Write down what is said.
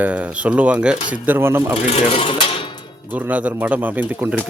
சொல்லுவாங்க. சித்தர்வனம் அப்படின்ற இடத்துல குருநாதர் மடம் அமைந்து கொண்டிருக்கிறது.